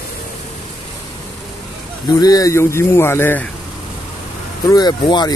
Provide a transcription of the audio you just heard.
လူတွေရဲ့ယုံကြည်မှုဟာလည်း သူတို့ရဲ့ဘဝတွေ။